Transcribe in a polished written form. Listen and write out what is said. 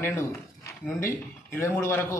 12 నుండి 23 వరకు.